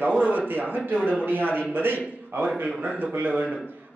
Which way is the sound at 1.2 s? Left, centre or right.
Right.